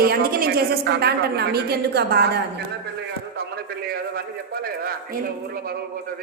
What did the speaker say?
అందుకే నేను చేసేసుకుంటా అంటున్నా, మీకెందుకు ఆ బాధ అని. చెల్లె పెళ్లి కాదు, తమ్ముని పెళ్లి కాదు, అవన్నీ చెప్పాలి కదా. ఇంట్లో ఊర్లో పరువు పోతుంది.